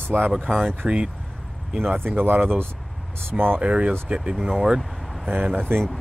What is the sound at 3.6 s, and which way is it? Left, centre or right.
Speech, right.